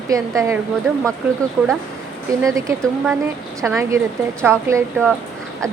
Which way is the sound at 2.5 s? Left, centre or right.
Centre.